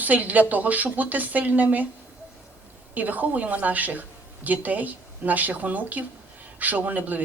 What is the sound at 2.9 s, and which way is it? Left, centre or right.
A woman's voice, right.